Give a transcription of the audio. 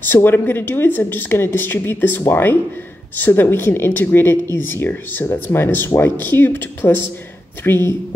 So what I'm going to do is I'm just going to distribute this y so that we can integrate it easier. So that's minus y cubed plus 3y.